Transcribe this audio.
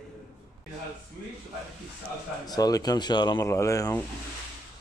صار لي كم شهر أمر عليهم.